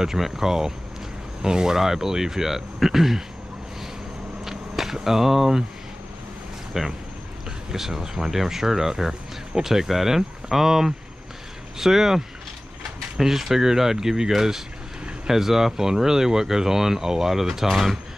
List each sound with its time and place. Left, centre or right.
0.2 s speech: centre
4.5 s speech: centre
6.7 s speech: centre
13.2 s speech: centre